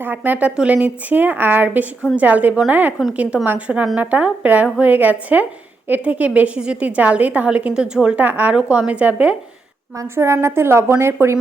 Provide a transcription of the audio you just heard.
ঢাকনাটা তুলে নিচ্ছি, আর বেশিক্ষণ জাল দেব না। এখন কিন্তু মাংস রান্নাটা প্রায় হয়ে গেছে। এর থেকে বেশি যদি জাল দিই তাহলে কিন্তু ঝোলটা আরও কমে যাবে। মাংস রান্নাতে লবণের পরিমাণ।